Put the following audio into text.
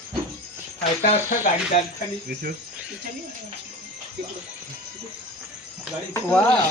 गाडी. वा.